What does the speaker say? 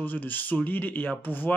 De solide et à pouvoir.